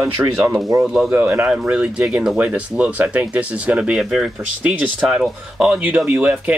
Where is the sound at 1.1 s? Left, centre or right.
Centre.